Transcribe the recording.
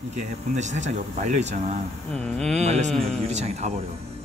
이게 본넷이 살짝 여기 말려 있잖아. 말렸으면 여기 유리창이 다 버려.